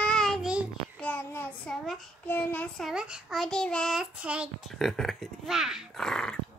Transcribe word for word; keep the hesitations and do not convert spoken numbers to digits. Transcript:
De blev suppe, blev suppe, og det var tænkt. Hvad?